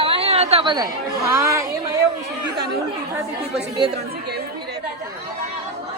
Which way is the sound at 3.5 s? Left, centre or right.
Centre.